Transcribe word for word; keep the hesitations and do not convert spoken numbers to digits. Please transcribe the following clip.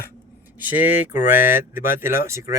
Secret, di ba Tilo? Secret.